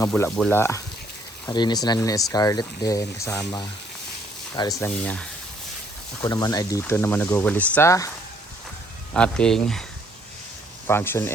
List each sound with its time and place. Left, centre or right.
0.0 s speech: centre
4.7 s speech: centre
6.2 s speech: centre
9.1 s speech: centre
10.8 s speech: centre